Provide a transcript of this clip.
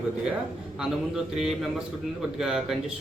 కొద్దిగా అంతకుముందు 3 మెంబర్స్ కొద్దిగా కంజెస్ట్.